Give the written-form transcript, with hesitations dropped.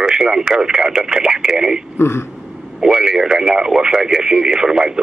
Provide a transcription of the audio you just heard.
Doorashadan qaladkaa dadka dhex keenay waa la yaqaanaa, waa Fahad Yaasiin iyo Farmaajo.